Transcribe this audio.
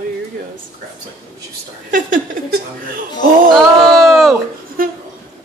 Here he goes. Crab's like, what you started. He's hungry. Oh!